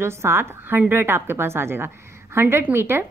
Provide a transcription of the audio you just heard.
7 100 आपके पास आ जाएगा, 100 मीटर।